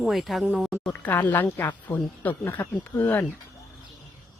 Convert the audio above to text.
ห้วยทางโน้นปรากฏการณ์หลังจากฝนตกนะคะเพื่อนๆ